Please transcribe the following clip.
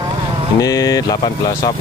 Ini 18 sub.